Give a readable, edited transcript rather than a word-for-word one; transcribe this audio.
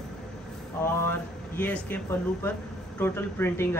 और ये इसके पल्लू पर टोटल प्रिंटिंग।